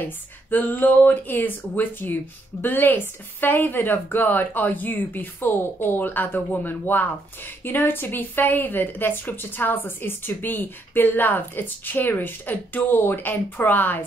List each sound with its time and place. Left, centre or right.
0.5 s a woman's voice: left